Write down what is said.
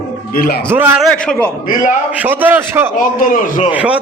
দিলাম। জোড়া আরো 100 কম। দিলাম। 1700। 1700।